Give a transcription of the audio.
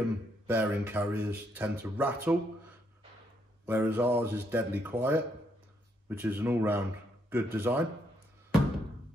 Bearing carriers tend to rattle, whereas ours is deadly quiet, which is an all-round good design.